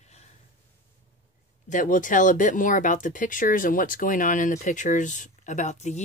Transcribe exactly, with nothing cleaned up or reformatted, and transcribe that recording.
That will tell a bit more about the pictures and what's going on in the pictures about the